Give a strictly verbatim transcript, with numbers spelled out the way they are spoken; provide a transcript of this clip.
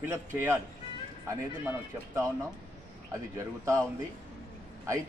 Fill up చేయాలి అనేది మనం చెప్తా ఉన్నాం. అది జరుగుతూ ఉంది. అయితే.